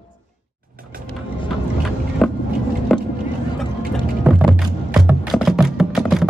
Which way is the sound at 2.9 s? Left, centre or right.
Centre.